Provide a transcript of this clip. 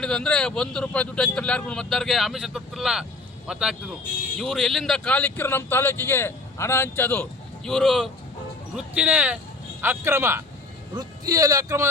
ಅಂದರೆ ₹1 ದುಡ್ಡು ಹಂಚ್ತಿರಲ್ಲ, ಯಾರಿಗೂ ಮತದಾರರಿಗೆ ಆಮಿಷ ತೊಡ್ತಿರಲ್ಲ, ಮತ ಹಾಕ್ತಿದ್ರು. ಇವರು ಎಲ್ಲಿಂದ ಕಾಲಿಕ್ಕಿರೋ ನಮ್ಮ ತಾಲೂಕಿಗೆ ಹಣ ಹಂಚೋದು? ಇವರು ವೃತ್ತಿನೇ ಅಕ್ರಮ, ವೃತ್ತಿಯಲ್ಲಿ ಅಕ್ರಮ.